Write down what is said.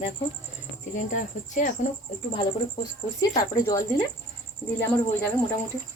দেখো চিকেনটা হচ্ছে এখনও একটু ভালো করে কষিয়ে তারপরে জল দিলে আমার হয়ে যাবে মোটামুটি।